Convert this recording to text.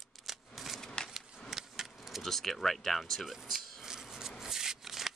We'll just get right down to it.